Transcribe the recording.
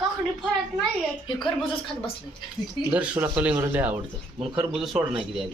काकडी फळत नाही. हे खरबूजच खात बसले. दर्शूला कलिंगड लय आवडतं म्हणून खरबूज सोड नाही किती आधी.